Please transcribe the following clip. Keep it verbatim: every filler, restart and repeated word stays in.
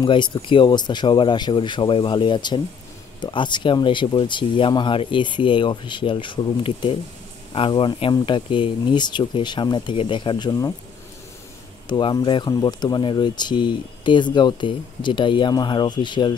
Guys, তো কী অবস্থা সবার? আশা করি সবাই ভালোই আছেন। তো আজকে আমরা এসে পড়েছি ইয়ামাহার এসিআই অফিসিয়াল শোরুমটিতে আর ওয়ান এমটাকে নিজ চোখে সামনে থেকে দেখার জন্য। তো আমরা এখন বর্তমানে রয়েছি তেজগাঁওতে, যেটা ইয়ামাহার অফিসিয়াল।